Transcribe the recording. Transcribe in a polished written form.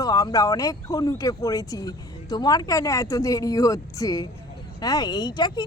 আমরা অনেকক্ষণ উঠে পড়েছি, তোমার কেন এত দেরি হচ্ছে? হ্যাঁ, এইটা কি।